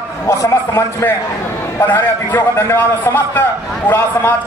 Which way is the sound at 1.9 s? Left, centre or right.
Left.